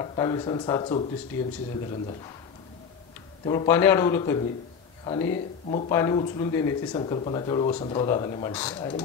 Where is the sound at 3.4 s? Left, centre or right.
Centre.